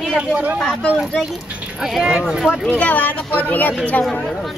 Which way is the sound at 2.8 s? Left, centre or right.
Left.